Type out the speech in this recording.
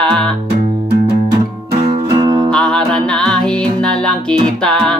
Haharanahin na lang kita.